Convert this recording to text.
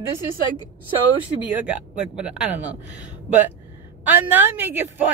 This is like so should be like, but I don't know. But I'm not making fun.